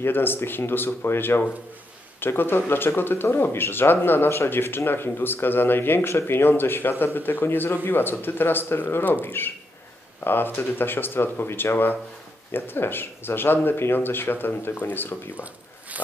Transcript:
Jeden z tych Hindusów powiedział: dlaczego ty to robisz? Żadna nasza dziewczyna hinduska za największe pieniądze świata by tego nie zrobiła. Co ty teraz robisz? A wtedy ta siostra odpowiedziała: ja też, za żadne pieniądze świata bym tego nie zrobiła.